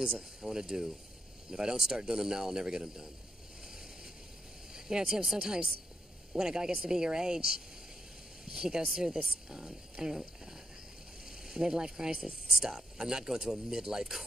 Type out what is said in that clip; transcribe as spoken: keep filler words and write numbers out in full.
Things I want to do. And if I don't start doing them now, I'll never get them done. You know, Tim, sometimes when a guy gets to be your age, he goes through this, um, I don't know, uh, midlife crisis. Stop. I'm not going through a midlife.